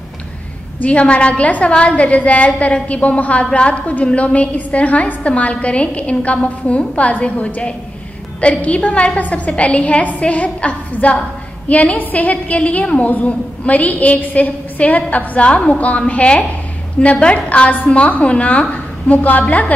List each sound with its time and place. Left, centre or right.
0.7 s a woman's voice: left
19.4 s a woman's voice: left